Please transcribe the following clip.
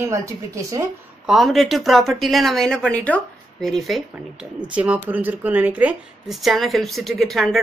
Multiplication commutative ப்ராப்பர்ட்டியில் நம்ம என்ன பண்ணிட்டோம்? வெரிஃபை பண்ணிட்டோம். நிச்சயமாக புரிஞ்சிருக்கும்னு நினைக்கிறேன். This channel helps to get 100.